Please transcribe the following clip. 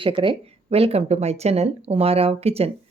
ವೀಕ್ಷಕರೇ, welcome to my channel Umarao kitchen.